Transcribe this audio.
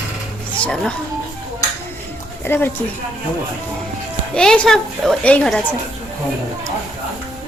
চলো, এটা আবার কি? এই সব এই ঘর আছে।